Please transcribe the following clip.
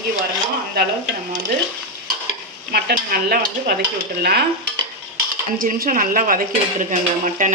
வரணும். அந்த அளவுக்கு நம்ம வந்து மட்டனை நல்லா வந்து வதக்கி விட்டுடலாம். 5 நிமிஷம் நல்லா வதக்கி விட்டுருக்கேங்க மட்டனை.